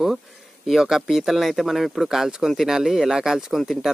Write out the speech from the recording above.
ఈ యొక్క పీతలను అయితే మనం ఇప్పుడు కాల్చుకొని తినాలి. ఎలా కాల్చుకొని తింటారు?